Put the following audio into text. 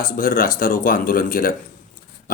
तासभर रास्ता रोको आंदोलन केलं.